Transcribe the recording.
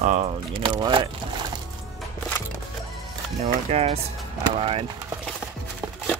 Oh, you know what? You know what, guys? I lied.